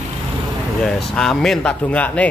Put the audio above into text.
Yes, amin tak dongakne.